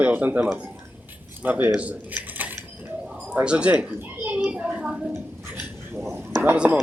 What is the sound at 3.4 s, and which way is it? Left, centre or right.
Speech, centre.